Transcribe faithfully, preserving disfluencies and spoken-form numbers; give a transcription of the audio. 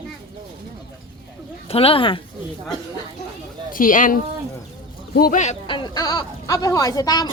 เทเลอร์ฮะ ฉี่อัน ผูไปอันเอาเอาเอาไปห่อยใส่ตาม